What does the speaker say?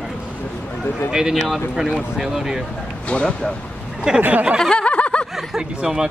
Hey Danielle, I have a friend who wants to say hello to you. What up, though? Thank you so much.